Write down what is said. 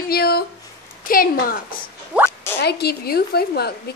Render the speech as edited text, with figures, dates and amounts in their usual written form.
You 10 marks. What? I give you 5 marks.